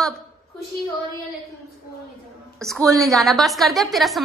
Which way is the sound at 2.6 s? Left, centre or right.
Centre.